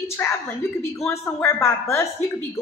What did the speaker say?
Traveling. You could be going somewhere by bus. You could be